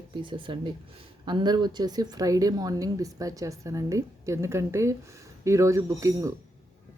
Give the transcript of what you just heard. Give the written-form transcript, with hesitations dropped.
Pieces అండి. అందరూ వచ్చేసి Friday morning dispatch చేస్తానండి, ఎందుకంటే ఈరోజు బుకింగ్.